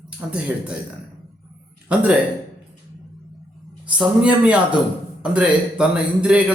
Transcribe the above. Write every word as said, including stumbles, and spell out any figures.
ಅಂತ ಹೇಳ್ತಾ ಇದ್ದಾನೆ. ಅಂದರೆ ಸಂಯಮಿಯಾದವನು ಅಂದರೆ ತನ್ನ ಇಂದ್ರಿಯಗಳ.